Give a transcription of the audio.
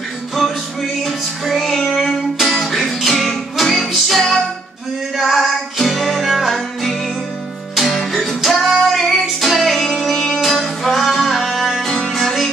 Pushed, we've screamed, we've kicked, we've shouted, but I cannot leave without explaining. I finally.